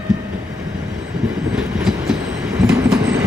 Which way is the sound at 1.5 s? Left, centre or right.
Centre.